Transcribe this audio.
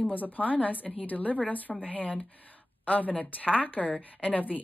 Was upon us, and he delivered us from the hand of an attacker and of the